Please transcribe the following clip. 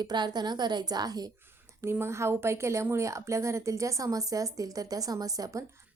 प्रार्थना करायचा आहे. आणि मग हा उपाय केल्यामुळे आपल्या घरातील ज्या समस्या असतील तर त्या समस्या पण.